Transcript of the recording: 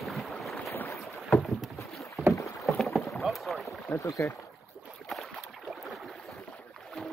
Oh, sorry. That's okay.